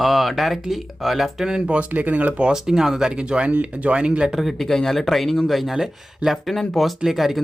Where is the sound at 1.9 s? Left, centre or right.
Right.